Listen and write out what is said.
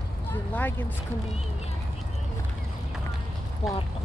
Елагинскому парку.